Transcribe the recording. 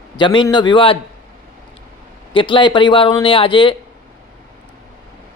જમીનનો વિવાદ કેટલાય પરિવારોને આજે.